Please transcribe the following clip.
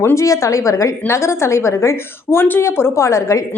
ஒன்றிய தலைவர்கள், நகர தலைவர்கள், ஒன்றிய பொறுப்பாளர்கள்,